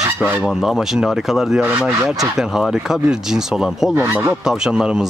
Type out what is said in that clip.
Bir hayvandı ama şimdi harikalar diyarına gerçekten harika bir cins olan Hollanda lop tavşanlarımız.